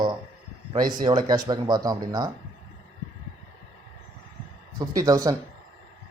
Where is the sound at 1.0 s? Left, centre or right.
Centre.